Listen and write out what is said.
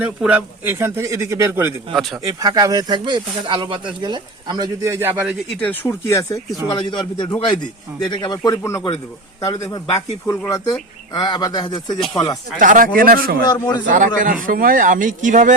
পুরা এখান থেকে এদিকে বের করে দিব। আচ্ছা। এই ফাঁকা হয়ে থাকবে, এই ফাঁকা আলো বাতাস গেলে আমরা যদি এই যে আবার এই যে ইটের সুরকি আছে কিছু গলা যদি ওর ভিতরে ঢোকাই দিই, যে এটাকে আবার পরিপূর্ণ করে দিব, তাহলে দেখবেন বাকি ফুলগুলাতে আবার দেখা যাচ্ছে যে ফল আসছে। চারা কেনার সময় আমি কিভাবে